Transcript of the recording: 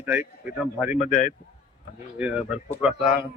आहेत, एकदम भारीमध्ये आहेत आणि भरपूर असा.